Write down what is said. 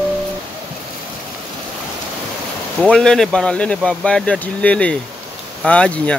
ပအိၣ်လၢန့ၣ်ပာ်နီၤ လၢန့ၣ်ပာ်ဘၣ်ဒၢထံလ့လံ, အါယံၤညါ.